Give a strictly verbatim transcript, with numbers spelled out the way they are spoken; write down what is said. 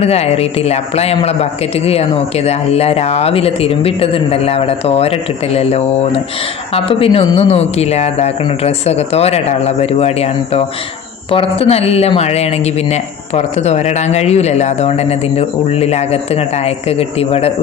കയറിയിട്ടില്ല. അപ്പോഴാണ് നമ്മളെ ബക്കറ്റിക്ക് ഞാൻ നോക്കിയത്, അല്ല രാവിലെ തിരുമ്പിട്ടതുണ്ടല്ലോ അവിടെ തോരട്ടിട്ടില്ലല്ലോ എന്ന്. അപ്പോൾ പിന്നെ ഒന്നും നോക്കിയില്ല, അതാക്കണ ഡ്രസ്സൊക്കെ തോരടാനുള്ള പരിപാടിയാണ് കേട്ടോ. പുറത്ത് നല്ല മഴയാണെങ്കിൽ പിന്നെ പുറത്ത് തോരടാൻ കഴിയൂലല്ലോ. അതുകൊണ്ട് തന്നെ ഇതിന്റെ ഉള്ളിലകത്ത് ഇങ്ങോട്ട് അയക്ക കെട്ടി ഇവിടെ.